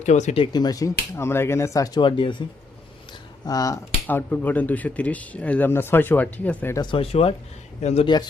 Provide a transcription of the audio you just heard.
Capacity একটি machine, আমরা এখানে 400 ওয়াট দিয়েছি। আউটপুট ভোল্টেজ 230, এই যে আপনার 600 ওয়াট, ঠিক আছে, এটা 600 ওয়াট। এবং যদি 100